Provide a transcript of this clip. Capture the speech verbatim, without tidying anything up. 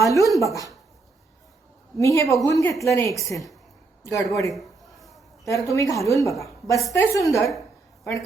घालून बघा. मी हे बघून घेतलं नाही एक्सेल गडबडीत, तर तुम्ही घालून बघा, बसतंय सुंदर पण.